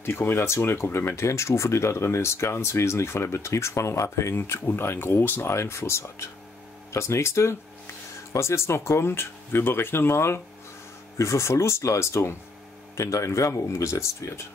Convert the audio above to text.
Die Kombination der Komplementärenstufe, die da drin ist, ganz wesentlich von der Betriebsspannung abhängt und einen großen Einfluss hat. Das nächste, was jetzt noch kommt, wir berechnen mal, wie viel Verlustleistung denn da in Wärme umgesetzt wird.